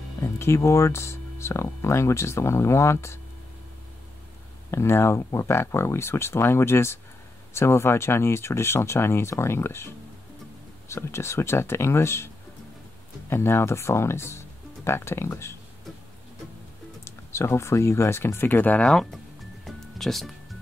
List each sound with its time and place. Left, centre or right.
0.2 s speech: left
4.6 s speech: left
13.3 s speech: left
17.0 s speech: left
18.8 s speech: centre
19.6 s music: centre